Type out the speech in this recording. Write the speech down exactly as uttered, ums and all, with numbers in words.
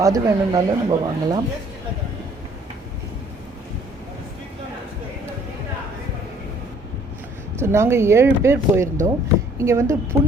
அது வேணும்னாலும் நம்ம வாங்கலாம். ஸோ நாங்கள் ஏழு பேர் போயிருந்தோம். இங்கே வந்து புண்.